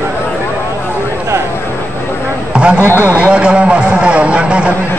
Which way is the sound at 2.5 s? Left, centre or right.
Centre.